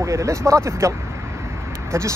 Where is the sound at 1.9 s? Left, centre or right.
Right.